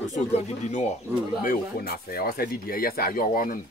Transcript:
Sojo didi no me ofo na se ɔsɛ didi ɛyɛ sɛ ayɔ wɔ no.